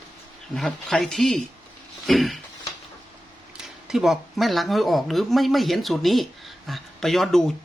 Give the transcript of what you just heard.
นะครับ ใครที่บอกแม่นหลังหวยออกหรือไม่เห็นสูตรนี้ไปย้อนดู